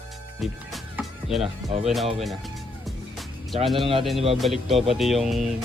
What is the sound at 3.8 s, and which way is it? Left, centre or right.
Speech, centre.